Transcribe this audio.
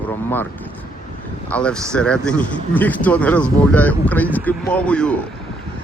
Євромаркет. Але всередині ніхто не розмовляє українською мовою.